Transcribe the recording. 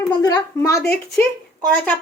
বন্ধুরা, মা দেখছি কড়া চাপ।